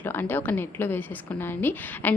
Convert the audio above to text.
అంటే ఒక నెట్లో వేసేసుకున్నానండి. అండ్.